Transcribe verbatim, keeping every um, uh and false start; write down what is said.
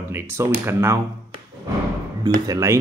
So we can now do the line.